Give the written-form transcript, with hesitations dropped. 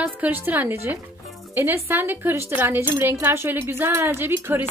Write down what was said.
Biraz karıştır anneciğim. Enes sen de karıştır anneciğim. Renkler şöyle güzelce bir karışsın.